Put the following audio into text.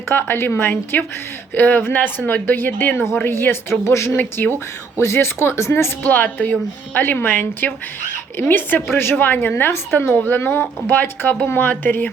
Аліментів внесено до єдиного реєстру боржників у зв'язку з несплатою аліментів. Місце проживання не встановлено батька або матері.